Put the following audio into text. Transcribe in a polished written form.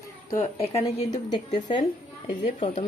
তো এখানে কিন্তু দেখতেছেন এই যে প্রথমে।